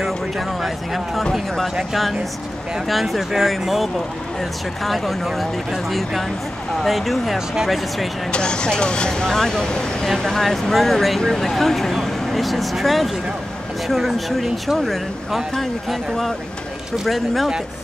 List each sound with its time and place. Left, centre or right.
0.6 s speech: centre
2.9 s speech: centre
8.3 s speech: centre